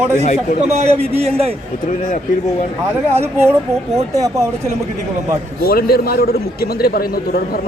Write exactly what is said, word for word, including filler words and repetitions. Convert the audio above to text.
കോടതി ശക്തമായ വിധിയുണ്ട്. ഉത്തരവിനെ അപ്പീൽ പോകാൻ. അതൊക്കെ അത് പോണ പോ- പോട്ടെ, അപ്പൊ അവിടെ ചെല്ലുമ്പോൾ കിട്ടിക്കോളും ബാക്കി. വോളണ്ടിയർമാരോട് ഒരു മുഖ്യമന്ത്രി പറയുന്നു തുടർഭരണം.